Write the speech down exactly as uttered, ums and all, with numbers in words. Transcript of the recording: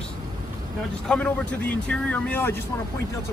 Now just coming over to the interior, Emil, I just want to point out some